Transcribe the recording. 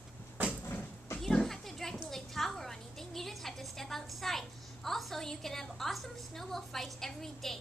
You don't have to drive to Lake Tahoe or anything, you just have to step outside. Also, you can have awesome snowball fights every day.